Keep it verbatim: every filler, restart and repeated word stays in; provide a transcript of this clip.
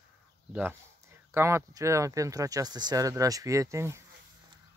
Da. Cam atât pentru această seară, dragi prieteni.